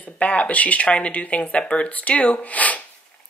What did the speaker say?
A bat, but she's trying to do things that birds do.